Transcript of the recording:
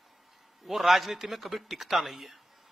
वो राजनीति में कभी टिकता नहीं है।